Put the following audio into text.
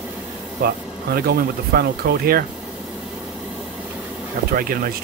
But I'm going to go in with the final coat here after I get a nice